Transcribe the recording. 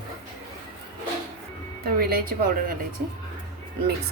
तर विलायची पावडर घालायची, मिक्स.